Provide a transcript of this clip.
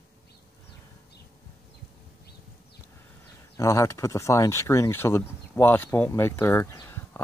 And I'll have to put the fine screening so the wasp won't make their